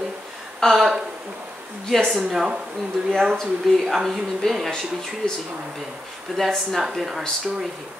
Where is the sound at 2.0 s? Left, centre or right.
Centre.